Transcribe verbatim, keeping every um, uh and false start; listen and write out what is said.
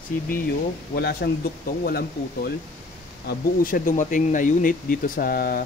C B U, wala siyang duktong, walang putol. Uh, buo siya dumating na unit dito sa